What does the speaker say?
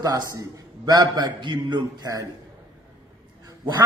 Taasi Baba Gimnomtani.